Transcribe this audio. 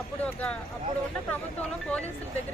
అప్పుడు ఉన్న ప్రభుత్వంలో పోలీసుల దగ్గర.